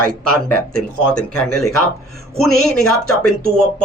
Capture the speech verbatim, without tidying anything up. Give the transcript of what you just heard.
รตันแบบเต็มข้อเต็มแข้งได้เลยครับ คู่นี้นะครับจะเป็นตัว